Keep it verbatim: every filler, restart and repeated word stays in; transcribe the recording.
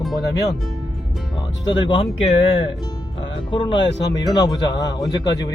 뭐냐면 어, 집사들과 함께 아, 코로나에서 한번 일어나 보자. 언제까지 우리.